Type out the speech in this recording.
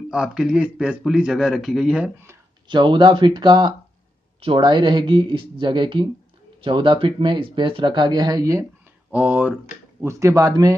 आपके लिए स्पेसफुली जगह रखी गई है। 14 फीट का चौड़ाई रहेगी इस जगह की, 14 फीट में स्पेस रखा गया है ये। और उसके बाद में।